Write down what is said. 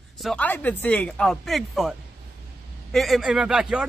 So I've been seeing a Bigfoot in my backyard.